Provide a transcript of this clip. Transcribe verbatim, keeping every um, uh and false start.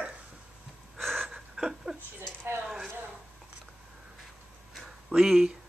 She's like, hell no. Lee.